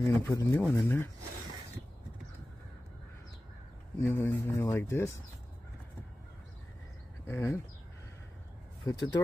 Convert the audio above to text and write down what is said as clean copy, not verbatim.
We're gonna put a new one in there. New one in there like this. And put the door.